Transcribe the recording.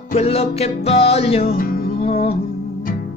Quello che voglio.